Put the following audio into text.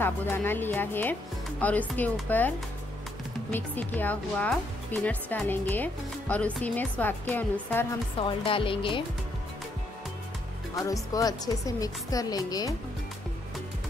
साबूदाना लिया है और उसके ऊपर मिक्सी किया हुआ पीनट्स डालेंगे और उसी में स्वाद के अनुसार हम सॉल्ट डालेंगे और उसको अच्छे से मिक्स कर लेंगे।